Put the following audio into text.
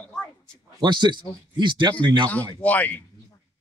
Watch this. He's definitely not white. White.